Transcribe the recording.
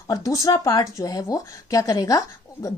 और दूसरा पार्ट जो है वो क्या करेगा?